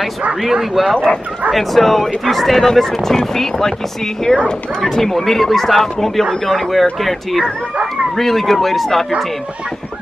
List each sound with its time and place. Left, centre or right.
0.4 s speech: centre